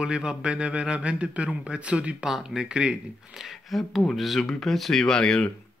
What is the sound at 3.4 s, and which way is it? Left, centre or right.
Speech, centre.